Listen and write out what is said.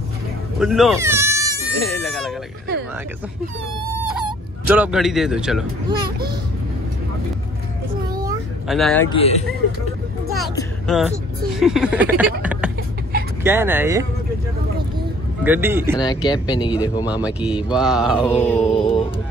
No लगा लगा लगा माँ कसम। चलो अब घड़ी दे दो, चलो। अनाया की है। हाँ। क्या है ना ये गड्डी। अनाया कैप पहनेगी देखो मामा की। वाह।